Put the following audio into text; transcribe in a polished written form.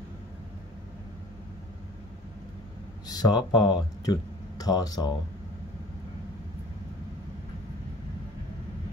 สป.ทส.